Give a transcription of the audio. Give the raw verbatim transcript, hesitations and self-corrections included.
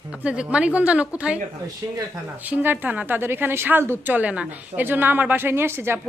আপনাদের মানিকগঞ্জ জানো কোথায়? সিঙ্গার থানা। সিঙ্গার থানা। তাদের এখানে শাল দুধ চলে না, এর জন্য আমার বাসায় নিয়ে আসছে যে আপু।